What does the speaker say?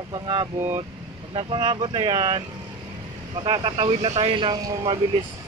Nagpangabot. Pag nagpangabot na yan, makakatawid na tayo ng mabilis.